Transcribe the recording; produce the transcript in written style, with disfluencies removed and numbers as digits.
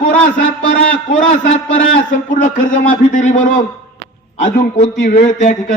कोरा सातबारा, कोरा सातबारा, संपूर्ण कर्जमाफी दिली म्हणून अजून कोणती वेळ त्या ठिकाणी.